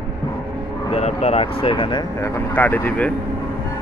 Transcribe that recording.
ব্যানারটা রাখছে এখানে, এখন কাটে দিবে।